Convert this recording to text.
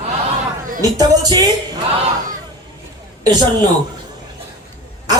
মিথ্যা বলছি? এজন্য।